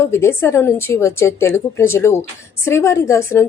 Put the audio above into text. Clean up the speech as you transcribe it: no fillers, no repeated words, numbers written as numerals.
విదేశాల నుంచి వచ్చే తెలుగు ప్రజలు శ్రీవారి దర్శనం.